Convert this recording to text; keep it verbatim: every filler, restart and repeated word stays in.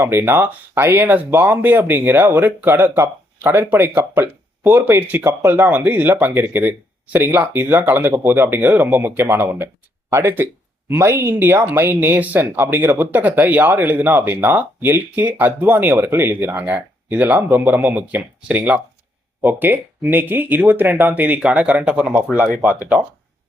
அப்படின்னா ஐஎன்எஸ் பாம்பே அப்படிங்கிற ஒரு கட கப் கடற்படை கப்பல், போர் பயிற்சி கப்பல் தான் வந்து இதுல பங்கேற்குது. சரிங்களா? இதுதான் கலந்துக்க போகுது அப்படிங்கிறது ரொம்ப முக்கியமான ஒண்ணு. அடுத்து my India my nation அப்படிங்கிற புத்தகத்தை யார் எழுதினா அப்படின்னா எல் கே அத்வானி அவர்கள் எழுதினாங்க. இதெல்லாம் ரொம்ப ரொம்ப முக்கியம். சரிங்களா? ஓகே, இன்னைக்கு இருபத்தி ரெண்டாம் தேதிக்கான கரண்ட் அஃபேர் நம்ம ஃபுல்லாவே பார்த்துட்டோம்.